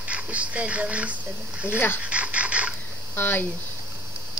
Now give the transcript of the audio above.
İşte canım istedi. Ya. Hayır.